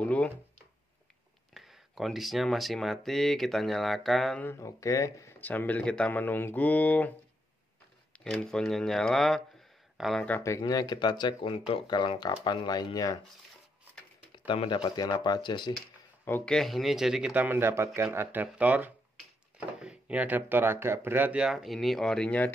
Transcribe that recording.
Kondisinya masih mati, kita nyalakan. Oke, sambil kita menunggu handphonenya nyala, alangkah baiknya kita cek untuk kelengkapan lainnya. Kita mendapatkan apa aja sih? Oke, ini jadi kita mendapatkan adaptor. Ini adaptor agak berat ya. Ini orinya.